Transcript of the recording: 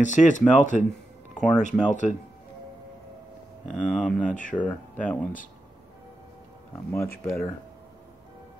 You can see it's melted. The corner's melted. I'm not sure. That one's not much better.